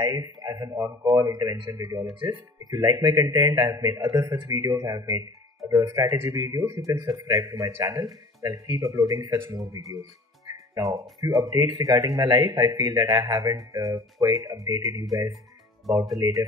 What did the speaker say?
Life as an on-call intervention radiologist. If you like my content, I have made other such videos, I have made other strategy videos. You can subscribe to my channel and I'll keep uploading such more videos. Now, a few updates regarding my life. I feel that I haven't quite updated you guys about the latest.